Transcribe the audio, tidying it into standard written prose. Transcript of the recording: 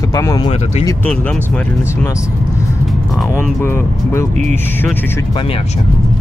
По-моему, этот Элит тоже, да, мы смотрели на 17. Он бы был и еще чуть-чуть помягче.